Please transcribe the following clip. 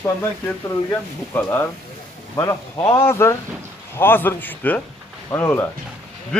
Qirg'izistondan keltirilgan buqalar mana hozir tushdi. Mana ular.